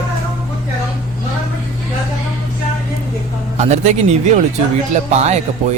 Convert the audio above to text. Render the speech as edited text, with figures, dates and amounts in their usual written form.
അന്നേരത്തേക്ക് നിവ്യ വിളിച്ചു, വീട്ടിലെ പായൊക്കെ പോയി.